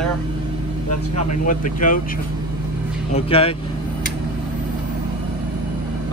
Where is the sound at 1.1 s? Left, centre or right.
Centre.